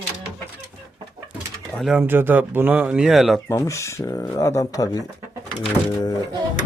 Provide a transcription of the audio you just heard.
Ali amca da buna niye el atmamış? Adam tabii.